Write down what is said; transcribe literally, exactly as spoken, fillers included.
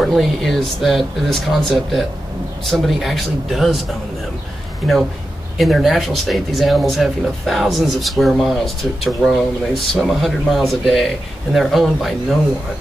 Importantly is that this concept that somebody actually does own them. You know, in their natural state, these animals have, you know, thousands of square miles to, to roam, and they swim a hundred miles a day, and they're owned by no one.